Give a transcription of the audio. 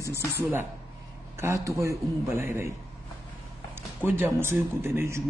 Sociaux la k'a tɔgɔ ye Umu Balayira ye, ko ja muso in kun tɛ ne jugu.